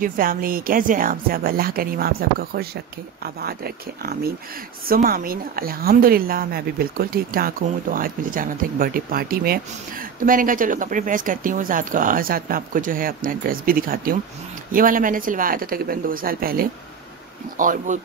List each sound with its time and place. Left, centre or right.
0.0 s a woman's voice: right